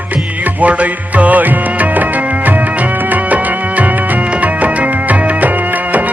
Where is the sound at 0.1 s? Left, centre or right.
Right.